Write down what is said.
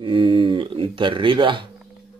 نتربه.